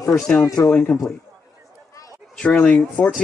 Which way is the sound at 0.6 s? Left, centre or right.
Left.